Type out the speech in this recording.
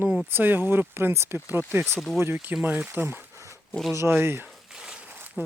Ну, це я говорю, в принципі, про тих садоводів, які мають там урожай.